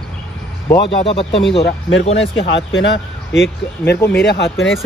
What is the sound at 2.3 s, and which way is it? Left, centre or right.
Speech, left.